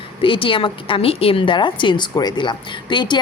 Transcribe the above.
তো এটি আমি এম দ্বারা চেঞ্জ করে দিলাম। তো এটি।